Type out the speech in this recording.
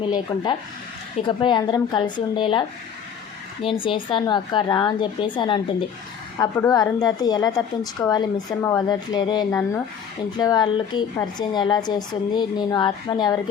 లేకుండా ఇకపై అందరం కలిసి ఉండేలా నేను చేస్తాను అక్క రా అని చెప్పేసి అని అంటుంది. అప్పుడు అరుంధతి ఎలా తప్పించుకోవాలి, మిస్సమ్మ వదలట్లేదే, నన్ను ఇంట్లో వాళ్ళకి పరిచయం ఎలా చేస్తుంది, నేను ఆత్మని ఎవరికి